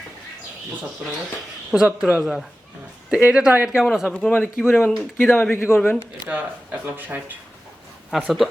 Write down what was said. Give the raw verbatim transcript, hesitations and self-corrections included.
পঁচাত্তর হাজার। পঁচাত্তর হাজার। তো এইটা টার্গেট কেমন আছে আপনি কোরবানি কি পরিমাণ কি দামে বিক্রি করবেন? এটা এক লাখ ষাট। আচ্ছা, তো।